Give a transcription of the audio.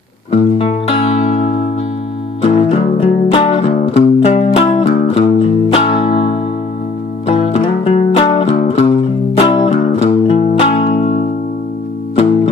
(no speech)